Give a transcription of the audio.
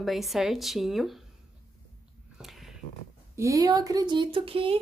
Bem certinho. E eu acredito que